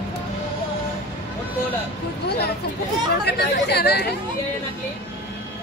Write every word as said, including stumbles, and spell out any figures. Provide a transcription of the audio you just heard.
Footballer. Footballer, सबको football करना चाह रहा है। असली है या नकली?